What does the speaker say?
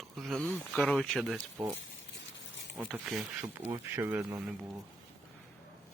Тоже, ну, короче, десь по отаких, щоб вообще видно не було.